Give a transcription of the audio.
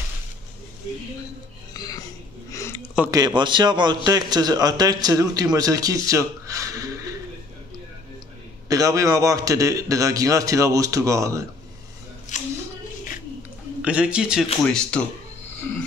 Ok, passiamo al terzo ed ultimo esercizio della prima parte della ginnastica posturale. L'esercizio è questo.